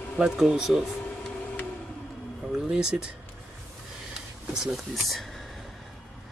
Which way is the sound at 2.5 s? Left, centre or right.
Centre.